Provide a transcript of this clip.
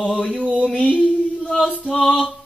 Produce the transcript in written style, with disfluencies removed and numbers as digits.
Tvoju milost.